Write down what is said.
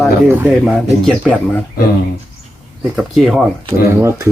ที่ได้มาได้ 78 มา ได้กับขี้ห้อง แสดงว่า